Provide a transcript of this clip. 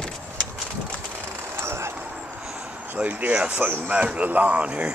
So I did, I fucking measure the lawn here.